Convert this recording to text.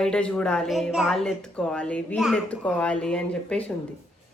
బయట చూడాలి, వాళ్ళు ఎత్తుకోవాలి, వీళ్ళు ఎత్తుకోవాలి అని చెప్పేసి ఉంది.